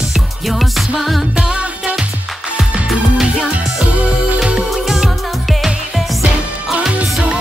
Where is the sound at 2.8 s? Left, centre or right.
Centre.